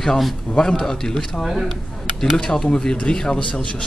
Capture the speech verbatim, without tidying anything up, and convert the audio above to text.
We gaan warmte uit die lucht halen. Die lucht gaat ongeveer drie graden Celsius.